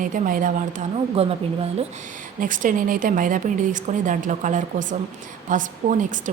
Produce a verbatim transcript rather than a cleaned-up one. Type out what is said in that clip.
అయితే మైదా వాడతాను గోధుమ పిండి బదులు. నెక్స్ట్ నేనైతే మైదా పిండి తీసుకొని దాంట్లో కలర్ కోసం పసుపు, నెక్స్ట్.